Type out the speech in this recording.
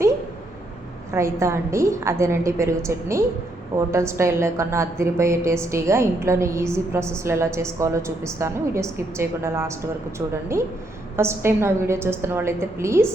రైతా అండి, అదేనండి పెరుగు చట్నీ. హోటల్ స్టైల్లో కన్నా అద్దరిపోయే టేస్టీగా ఇంట్లోనే ఈజీ ప్రాసెస్లో ఎలా చేసుకోవాలో చూపిస్తాను. వీడియో స్కిప్ చేయకుండా లాస్ట్ వరకు చూడండి. ఫస్ట్ టైం నా వీడియో చూస్తున్న వాళ్ళైతే ప్లీజ్.